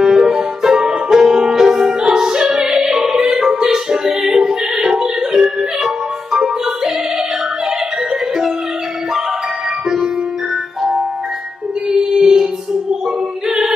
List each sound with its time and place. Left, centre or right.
0.0 s music: centre
11.9 s music: centre